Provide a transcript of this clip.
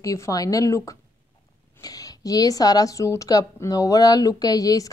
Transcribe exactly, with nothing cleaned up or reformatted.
की final look, ये सारा सूट का ओवरऑल लुक है। ये इसका।